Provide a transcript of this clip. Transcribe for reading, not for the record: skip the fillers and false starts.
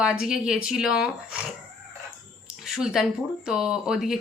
আজকে গিয়েছিল সুলতানপুর, তো ওদিকে।